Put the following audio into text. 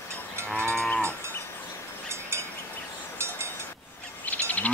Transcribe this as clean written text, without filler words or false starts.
(no speech)